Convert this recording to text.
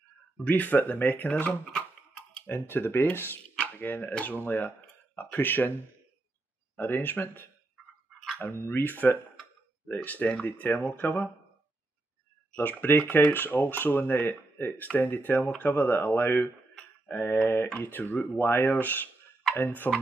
Refit the mechanism into the base. Again, it is only a push-in arrangement. And refit the extended thermal cover. There's breakouts also in the extended thermal cover that allow you to route wires in from